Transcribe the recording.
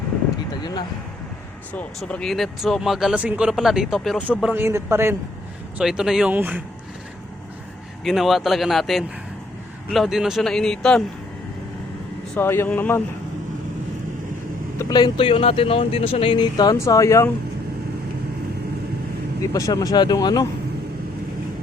Kita nyo na. So, sobrang init. So, mag alas 5 na pala dito pero sobrang init pa rin. So, ito na yung ginawa talaga natin. Wala, di na siya nainitan. Sayang naman. Ito pala yung tuyo natin, oh. Hindi na siya nainitan. Sayang. Hindi pa siya masyadong ano.